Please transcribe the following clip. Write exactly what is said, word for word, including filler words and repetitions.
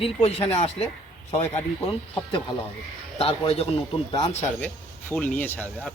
Middle পজিশানে আসলে সবাই কাটিং করুন, সবচেয়ে ভালো হবে। তারপরে যখন নতুন ব্রাঞ্চ ছাড়বে, ফুল নিয়ে ছাড়বে। আর।